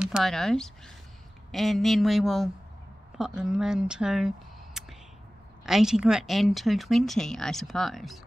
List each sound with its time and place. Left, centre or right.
0.0 s speech: centre
4.7 s a sound: centre
5.7 s speech: centre